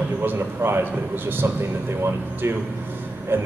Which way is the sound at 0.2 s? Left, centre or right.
Right.